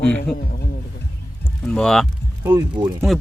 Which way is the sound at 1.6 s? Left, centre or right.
Centre.